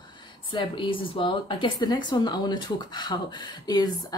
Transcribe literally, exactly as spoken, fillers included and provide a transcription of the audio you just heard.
Celebrities as well. I guess the next one that I want to talk about is